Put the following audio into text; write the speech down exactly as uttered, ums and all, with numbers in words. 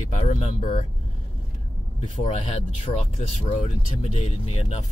I remember before I had the truck, this road intimidated me enough.